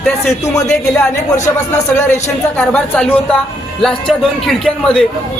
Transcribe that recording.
त्या सेतूमध्ये गेल्या अनेक वर्षापासून सगळा रेशनचा कारभार चालू होता लास्टच्या दोन खिडक्यांमध्ये.